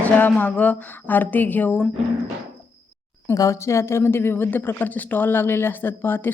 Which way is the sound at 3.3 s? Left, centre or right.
Left.